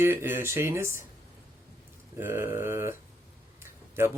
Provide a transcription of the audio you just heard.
Şeyiniz ya bu.